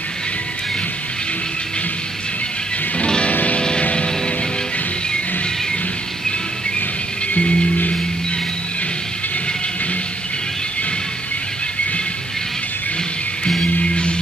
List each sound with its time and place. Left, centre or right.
7.3 s music: left